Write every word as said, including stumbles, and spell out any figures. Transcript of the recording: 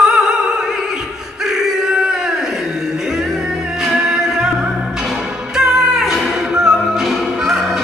Rielera, tengo.